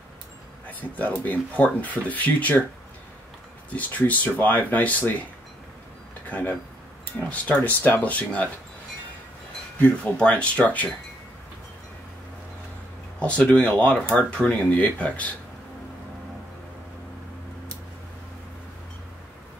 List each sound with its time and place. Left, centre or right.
0.7 s speech: left
3.7 s speech: left
6.2 s speech: left
9.8 s speech: centre
13.2 s speech: centre